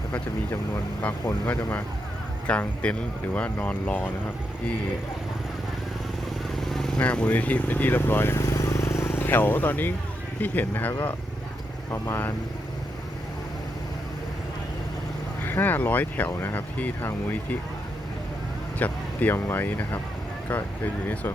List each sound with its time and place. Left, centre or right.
1.0 s speech: left
6.7 s vehicle: centre
7.0 s speech: centre; by 12.3 s left
15.4 s speech: left
18.8 s speech: left